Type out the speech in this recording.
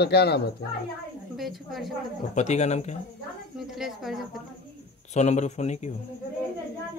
क्या नाम है तुम्हारा? बेचू प्रजापति। और पति का नाम क्या है? मिथिलेश प्रजापति। 100 नंबर पर फ़ोन नहीं किया?